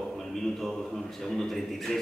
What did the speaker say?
En el minuto, en el segundo 33.